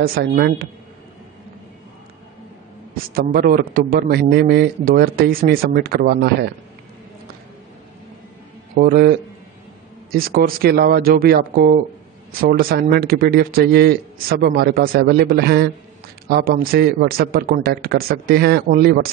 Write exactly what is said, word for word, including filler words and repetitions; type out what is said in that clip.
Assignment सितंबर और अक्टूबर महीने में दो हज़ार तेईस में सबमिट करवाना है। और इस कोर्स के अलावा जो भी आपको सोल्ड असाइनमेंट की P D F चाहिए सब हमारे पास अवेलेबल हैं। आप हमसे व्हाट्सएप पर कांटेक्ट कर सकते हैं, ओनली व्हाट्सएप।